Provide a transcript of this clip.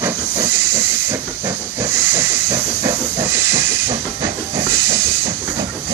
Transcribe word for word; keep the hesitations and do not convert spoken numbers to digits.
(no speech)